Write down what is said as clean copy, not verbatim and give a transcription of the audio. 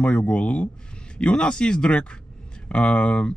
Мою голову. И у нас есть drag.